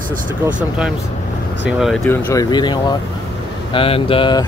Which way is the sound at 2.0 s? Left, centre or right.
Centre.